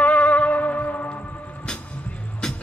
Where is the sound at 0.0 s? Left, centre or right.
Left.